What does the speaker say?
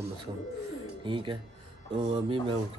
कम से कम, ठीक है। तो अभी मैं उठा।